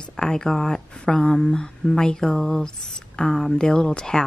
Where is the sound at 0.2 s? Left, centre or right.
Centre.